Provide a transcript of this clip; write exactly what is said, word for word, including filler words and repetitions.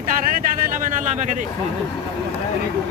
तारा रे ज्यादा लमे ना लमे।